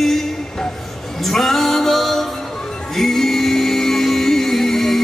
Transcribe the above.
Trouble.